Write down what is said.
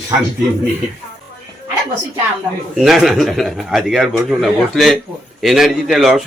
শান্তি নেই। না না না না, আজকে আর বসবো না, বসলে এনার্জিটা লস।